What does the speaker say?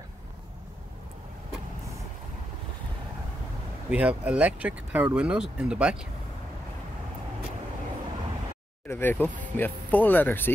We have electric powered windows in the back. The vehicle, we have full leather seats.